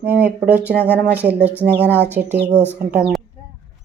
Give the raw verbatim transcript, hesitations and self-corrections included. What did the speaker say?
మేము ఎప్పుడు వచ్చినా కానీ, మా చెల్లి వచ్చినా కానీ ఆ చెట్టు కోసుకుంటాము.